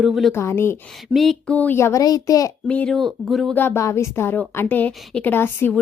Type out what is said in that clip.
గురువులు కానీ, మీకు ఎవరైతే మీరు గురువుగా భావిస్తారో, అంటే ఇక్కడ శివుడు.